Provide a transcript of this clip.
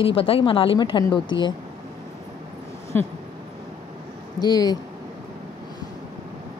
नहीं पता कि मनाली में ठंड होती है। ये।